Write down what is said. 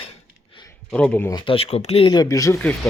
Робимо. Тачку обклеїли, обезжиркою.